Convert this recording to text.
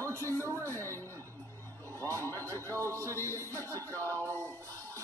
Approaching the ring from Mexico City, Mexico.